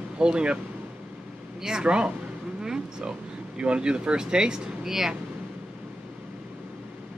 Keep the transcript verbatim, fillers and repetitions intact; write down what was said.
Holding up Yeah. strong. Mm-hmm. So, you want to do the first taste? Yeah.